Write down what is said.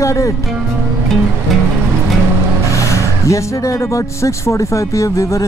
At it. Yesterday at about 6:45 p.m. we were